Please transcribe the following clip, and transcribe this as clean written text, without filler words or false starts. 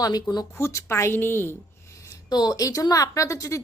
আমি কোনো খোঁজ পাইনি। তো এই জন্য আপনাদের যদি